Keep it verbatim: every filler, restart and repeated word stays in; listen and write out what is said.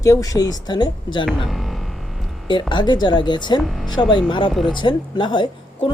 কেউ সেই স্থানে যান না। এর আগে যারা গেছেন সবাই মারা পড়েছেন, না হয় কোনো।